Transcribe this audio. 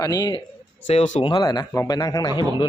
อันนี้เซลล์สูงเท่าไหร่นะ ลองไปนั่งข้างในให้ผมดู